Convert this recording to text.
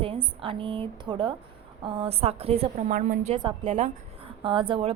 Sense आणि थोडं साखरेचं प्रमाण, म्हणजेच आपल्याला जवळ.